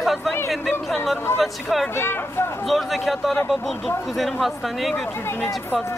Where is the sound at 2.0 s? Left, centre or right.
Left.